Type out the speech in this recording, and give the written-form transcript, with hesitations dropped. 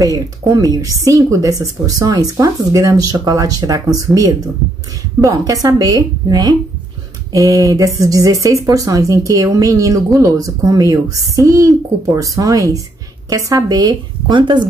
Roberto comer 5 dessas porções, quantos gramas de chocolate terá consumido? Bom, quer saber, né? Dessas 16 porções em que o menino guloso comeu 5 porções, quer saber quantas